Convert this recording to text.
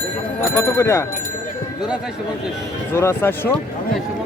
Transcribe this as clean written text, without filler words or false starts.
কত করে? জোড়া 450। জোড়া 400।